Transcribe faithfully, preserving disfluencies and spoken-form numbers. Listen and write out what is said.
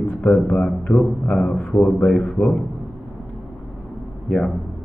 Per bar to uh, four by four. Yeah.